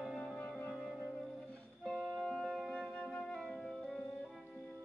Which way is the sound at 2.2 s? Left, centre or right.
Centre.